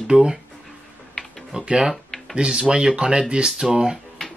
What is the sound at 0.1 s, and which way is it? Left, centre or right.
Speech, centre.